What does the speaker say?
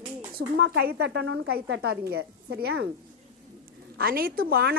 சும்மா கை தட்டணும்னு கை தட்டாதீங்க, சரியா? அனைத்து மாணவ.